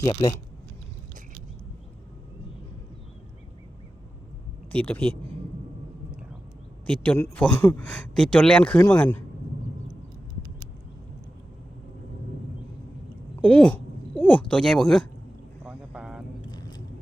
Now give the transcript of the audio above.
เสียบเลย ติดเหรอพี่ ติดจน ผม ติดจนแล่นคืนว่างั้น โอ้ โอ้ ตัวใหญ่บ่เหรอ ระวังจะปาน